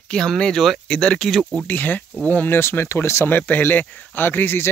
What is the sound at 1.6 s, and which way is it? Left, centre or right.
Speech, left.